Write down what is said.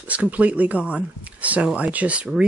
It was completely gone. So I just